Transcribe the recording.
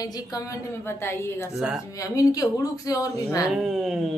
जी comment में बताइएगा, सच में हम इनके हुड़ुक से और बीमार हैं।